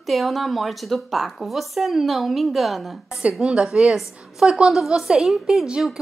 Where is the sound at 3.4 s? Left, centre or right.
Centre.